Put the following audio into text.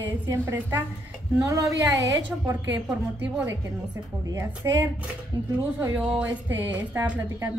Siempre está. No lo había hecho porque por motivo de que no se podía hacer. Incluso yo estaba platicando.